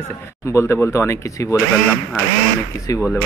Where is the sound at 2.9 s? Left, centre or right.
Centre.